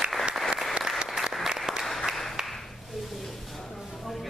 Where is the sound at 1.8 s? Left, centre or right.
Centre.